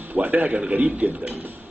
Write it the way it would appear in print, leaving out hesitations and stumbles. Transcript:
وقتها كان غريب جدا.